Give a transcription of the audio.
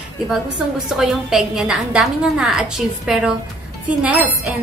Diba? Gustong-gusto ko yung peg niya na ang dami niya na-achieve pero finesse and